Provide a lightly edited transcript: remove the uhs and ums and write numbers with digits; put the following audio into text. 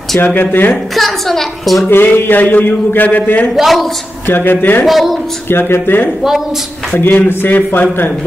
क्या कहते हैं? Consonant. और A E I O U को क्या कहते हैं? Vowels. क्या कहते हैं? Vowels. क्या कहते हैं? Vowels. Again say 5 time.